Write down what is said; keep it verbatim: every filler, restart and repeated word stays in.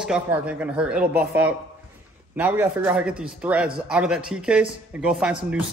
Scuff mark ain't gonna hurt. It'll buff out. Now we gotta figure out how to get these threads out of that T-case and go find some new